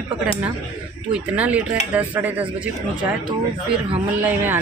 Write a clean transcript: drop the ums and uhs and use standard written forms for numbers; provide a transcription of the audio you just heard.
पकड़न ना, तो इतना लेट रहा है, 10, 10:30 बजे पहुंचा है, तो फिर हमन ला एमे।